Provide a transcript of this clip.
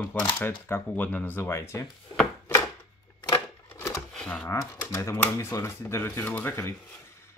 Планшет, как угодно называйте. Ага, на этом уровне сложности даже тяжело закрыть.